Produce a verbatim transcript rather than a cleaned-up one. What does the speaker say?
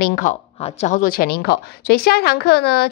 领口，好，操作前领口。所以下一堂课呢。